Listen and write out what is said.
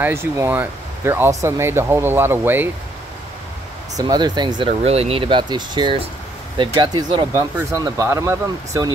As you want. They're also made to hold a lot of weight. Some other things that are really neat about these chairs, they've got these little bumpers on the bottom of them, so when you